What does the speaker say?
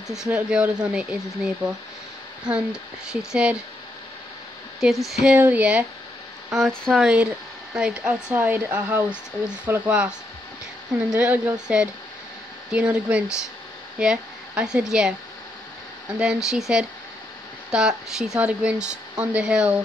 This little girl is his neighbour, and she said, there's this hill, yeah, outside a house. It was full of grass. And then the little girl said, do you know the Grinch? Yeah? I said, yeah. And then she said that she saw the Grinch on the hill.